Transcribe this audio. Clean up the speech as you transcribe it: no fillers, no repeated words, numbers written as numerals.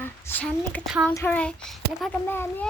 ฉันนี่ก็ท้องทะเลและพ่อกับแม่เนี่ย